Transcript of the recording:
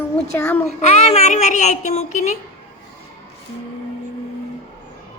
હું ચા મૂકું. આ મારી વારી આવી હતી, મૂકીને.